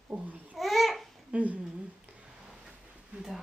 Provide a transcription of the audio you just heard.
Умница. Угу. Да.